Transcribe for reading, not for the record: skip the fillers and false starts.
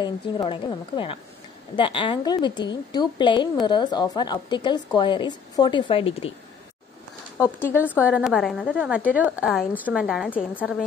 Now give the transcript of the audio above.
Ranging റോഡെങ്കിലും നമുക്ക് വേണം. The angle between two plane mirrors of an optical square is 45 degree. Optical square എന്ന് പറയുന്നത് മറ്റൊരു ഇൻസ്ട്രുമെന്റ് ആണ്. Chain survey.